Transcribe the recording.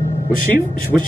Was she